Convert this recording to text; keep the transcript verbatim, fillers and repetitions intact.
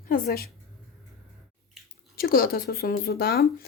Hazır. Çikolata sosumuzu da.